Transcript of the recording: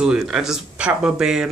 I just pop my band.